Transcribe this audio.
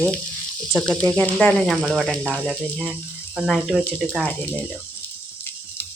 ഉച്ചക്കത്തേക്ക് എന്തായാലും നമ്മളിവിടെ ഉണ്ടാവില്ല, പിന്നെ ഒന്നായിട്ട് വെച്ചിട്ട് കാര്യമില്ലല്ലോ.